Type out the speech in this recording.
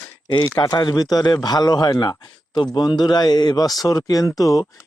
এই কাটার ভিতরে ভালো হয় না। তো বন্ধুরা, এবছর কিন্তু